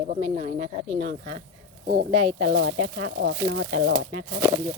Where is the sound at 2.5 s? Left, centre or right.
Right.